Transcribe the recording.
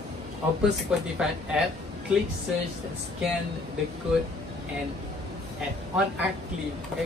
Open Spotify app, click search, scan the code and add on Artlii.